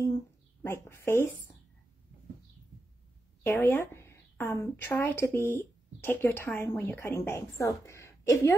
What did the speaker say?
Like face area, try to take your time when you're cutting bangs. So if you're